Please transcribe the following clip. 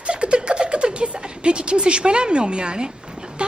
Kıtır kıtır kıtır kıtır keser. Peki kimse şüphelenmiyor mu yani?